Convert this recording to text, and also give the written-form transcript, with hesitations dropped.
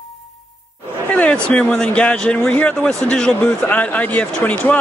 Hey there, it's Miriam with Engadget, and we're here at the Western Digital booth at IDF 2012.